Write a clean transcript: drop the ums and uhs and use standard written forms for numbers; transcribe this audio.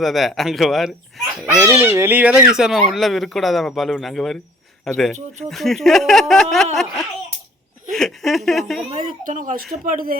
அத அங்க பாரு, வெளியில வெளியே தான் வீசணும், உள்ள இருக்கக்கூடாது. பலூன் அங்க பாரு அது. So, so, so, so. உங்க மேல இத்தனை கஷ்டப்படுதே.